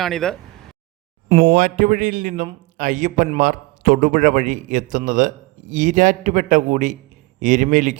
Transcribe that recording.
ആണിത്. മൂവാറ്റുപുഴയിൽ നിന്നും അയ്യപ്പന്മാർ തൊടുപുഴ വഴി എത്തുന്നത് ഈരാറ്റുപേട്ട കൂടി എരുമേലിക്ക്.